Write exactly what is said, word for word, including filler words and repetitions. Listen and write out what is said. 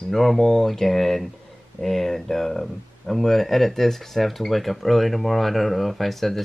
Normal again, and um, I'm gonna edit this because I have to wake up early tomorrow. I don't know if I said this.